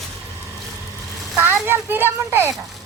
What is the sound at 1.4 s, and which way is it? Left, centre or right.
A child's voice, right.